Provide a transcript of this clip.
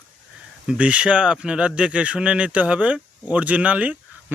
Visa আপনারা দেখে শুনে নিতে হবে, অরিজিনালি।